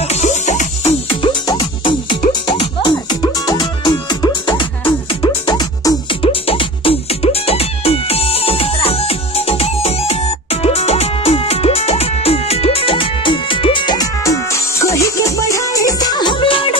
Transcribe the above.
कही के पढ़ाई साहब।